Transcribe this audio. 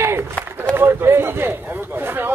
CJ.